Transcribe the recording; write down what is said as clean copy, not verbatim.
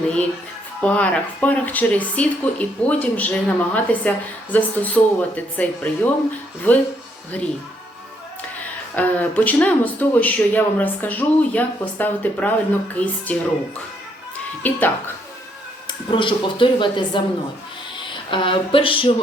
В парах через сітку і потім вже намагатися застосовувати цей прийом в грі. Починаємо з того, що я вам розкажу, як поставити правильно кисті рук. І так, прошу повторювати за мною. Першу